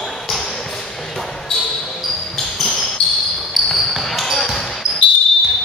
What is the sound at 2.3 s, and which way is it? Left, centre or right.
Basketball bounce, centre.